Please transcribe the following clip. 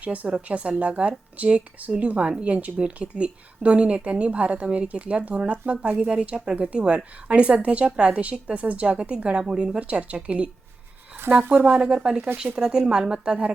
सुरक्षा सल्लागार जेक सुलिव्हान यांची भेट घेतली. दोन्ही नेत्यांनी भारत अमेरिकेतल्या धोरणात्मक भागीदारीच्या प्रगतीवर आणि सध्याच्या प्रादेशिक तसंच जागतिक घडामोडींवर चर्चा केली. नागपूर महानगरपालिका क्षेत्रातील मालमत्ताधारकांना.